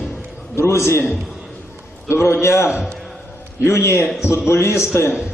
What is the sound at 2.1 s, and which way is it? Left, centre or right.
A man's voice, left.